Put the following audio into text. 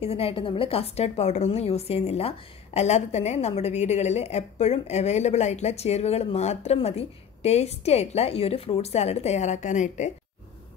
ഇതിനായിട്ട് നമ്മൾ custard പൗഡറൊന്നും use ചെയ്യുന്നില്ല. അല്ലാതെ തന്നെ നമ്മുടെ വീടുകളിൽ എപ്പോഴും അവൈലബിൾ ആയിട്ടുള്ള ചേരുവകൾ മാത്രം മതി ടേസ്റ്റി ആയിട്ടുള്ള ഈ ഒരു ഫ്രൂട്ട് സാലഡ് തയ്യാറാക്കാനായിട്ട്.